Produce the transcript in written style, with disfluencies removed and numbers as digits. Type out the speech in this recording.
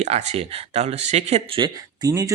আছে, তাহলে সেক্ষেত্রে তিনি।